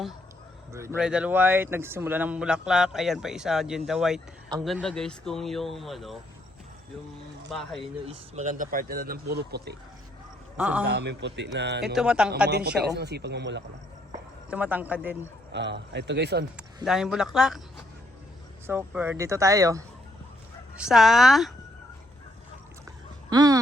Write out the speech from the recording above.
Bridal white, nagsimula ng bulaklak. Ayan pa isa, agenda white. Ang ganda guys kung yung ano, yung bahay nyo is maganda parte na ng puro puti. Kasi ang daming puti na ano. Ito matangkad din siya, Ang mga puti oh. kasi masipag mamulaklak. Ito matangkad din. Ah, ito guys, on. Daming bulaklak. Super. Dito tayo. Sa.